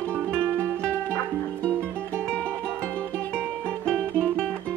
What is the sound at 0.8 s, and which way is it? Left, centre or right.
Music, centre.